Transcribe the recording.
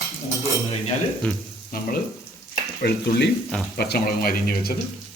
മൂത്ത് വന്നു കഴിഞ്ഞാൽ നമ്മൾ വെളുത്തുള്ളി പച്ചമുളകും അരിഞ്ഞ് വെച്ചത്.